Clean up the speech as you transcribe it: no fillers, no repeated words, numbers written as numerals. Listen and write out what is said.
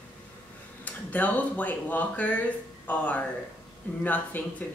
Those White Walkers are nothing to